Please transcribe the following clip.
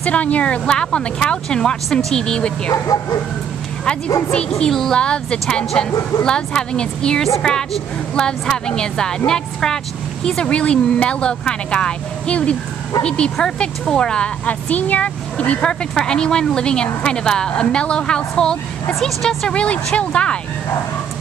Sit on your lap on the couch and watch some TV with you. As you can see, he loves attention, loves having his ears scratched, loves having his neck scratched. He's a really mellow kind of guy. He'd be perfect for a senior. He'd be perfect for anyone living in kind of a mellow household, because he's just a really chill guy.